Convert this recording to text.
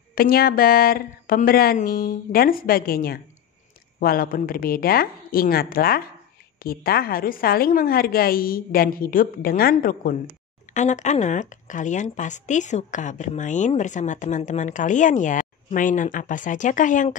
penyabar, pemberani, dan sebagainya. Walaupun berbeda, ingatlah kita harus saling menghargai dan hidup dengan rukun. Anak-anak, kalian pasti suka bermain bersama teman-teman kalian ya. Mainan apa sajakah yang